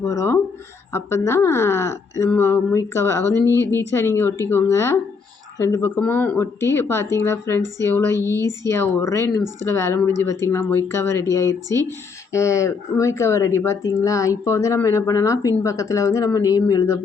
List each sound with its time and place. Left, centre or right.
0.0 s speech: centre
8.2 s speech: centre
8.6 s speech: centre
11.7 s speech: centre
12.3 s speech: centre